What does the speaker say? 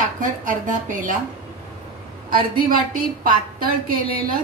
साखर अर्धा पेला, अर्धी वाटी पातळ केलेलं.